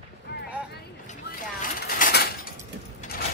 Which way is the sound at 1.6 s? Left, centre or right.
Left.